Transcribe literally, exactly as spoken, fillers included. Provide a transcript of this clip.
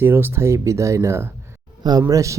চিরস্থায়ী বিদায় না। আমরা।